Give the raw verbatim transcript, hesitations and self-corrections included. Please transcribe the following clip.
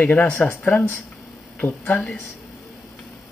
De grasas trans totales.